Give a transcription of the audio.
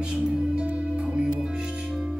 Mnie po miłości.